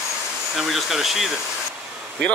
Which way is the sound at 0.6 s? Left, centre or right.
Centre.